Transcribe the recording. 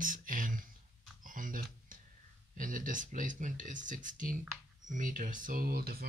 And the displacement is 16 meters. So we will define.